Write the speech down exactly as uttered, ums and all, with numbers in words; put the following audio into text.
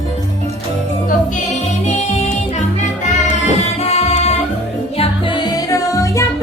꽃게는 엄마 따라 옆으로.